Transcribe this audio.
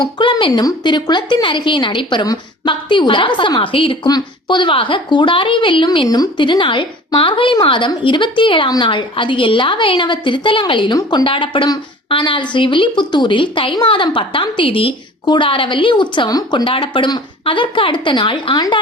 முக்குளம் என்னும் திருக்குளத்தின் அருகே நடைபெறும் பக்தி உலாசமாக இருக்கும். பொதுவாக கூடாரை வெல்லும் என்னும் திருநாள் மார்கழி மாதம் 27ஆம் நாள். அது எல்லா வைணவ திருத்தலங்களிலும் கொண்டாடப்படும். ஆனால் ஸ்ரீவில்லிபுத்தூரில் தை மாதம் 10ஆம் தேதி கூடாரவல்லி உற்சவம் கொண்டாடப்படும். அதற்கு அடுத்த நாள் ஆண்டாள்.